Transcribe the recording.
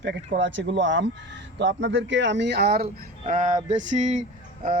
Packet করা আছে এগুলো আম। তো আপনাদেরকে আমি আর বেশি।